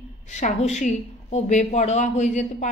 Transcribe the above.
সাহসী ও বেপরোয়া হয়ে যেতে।